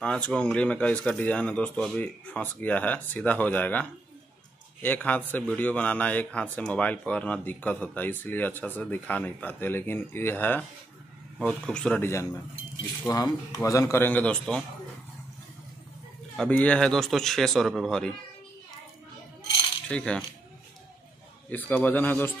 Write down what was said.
5 गो उंगली में का इसका डिजाइन है दोस्तों, अभी फंस गया है, सीधा हो जाएगा। एक हाथ से वीडियो बनाना, एक हाथ से मोबाइल पकड़ना दिक्कत होता है, इसलिए अच्छा से दिखा नहीं पाते, लेकिन ये है बहुत खूबसूरत डिजाइन में। इसको हम वज़न करेंगे दोस्तों। अभी ये है दोस्तों 600 रुपये भरी, ठीक है। इसका वज़न है दोस्तों।